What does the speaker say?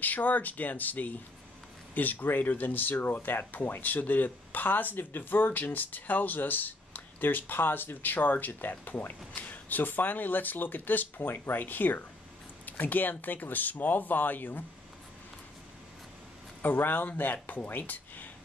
Charge density is greater than zero at that point. So the positive divergence tells us there's positive charge at that point. So finally, let's look at this point right here. Again, think of a small volume around that point.